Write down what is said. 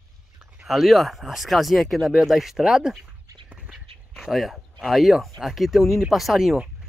Ali, ó, as casinhas aqui na beira da estrada. Olha, aí, ó, aqui tem um ninho de passarinho, ó.